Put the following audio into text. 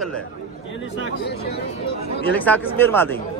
58 bermading.